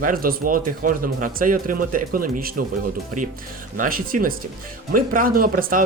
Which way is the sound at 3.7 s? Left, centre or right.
Right.